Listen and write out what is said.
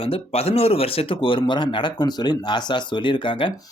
வந்து 11 வருஷத்துக்கு ஒரு முறை நடக்கும்னு சொல்லி நாசா சொல்லியிருக்காங்க.